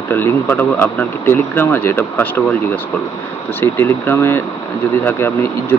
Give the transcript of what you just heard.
একটা লিঙ্ক পাঠাবো, আপনার কি টেলিগ্রাম আছে? এটা first of all জিজ্ঞেস করবো। তো সেই টেলিগ্রামে যদি থাকে আপনি।